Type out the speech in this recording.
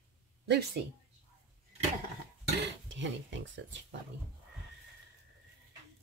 Lucy. Danny thinks it's funny.